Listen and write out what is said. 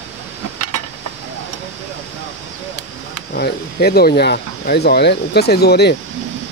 Đấy, hết rồi nhỉ. Đấy, giỏi đấy, cất xe rùa đi.